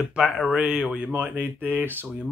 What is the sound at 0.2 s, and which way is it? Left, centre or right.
Speech, centre.